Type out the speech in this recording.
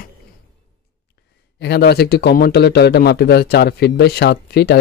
এখানে দেওয়া আছে একটি কমন টয়লেট, টয়লেটের মাপটি দেওয়া আছে 4 feet by 7 fit. R.